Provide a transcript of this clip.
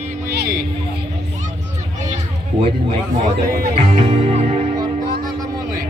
ભુવાજી માઇકમાં અવાજ આવે. કરતો હતો તમને.